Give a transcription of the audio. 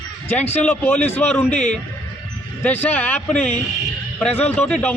జంక్షన్లో పోలీసు వారు ఉండి దిశ యాప్ని ప్రజలతోటి.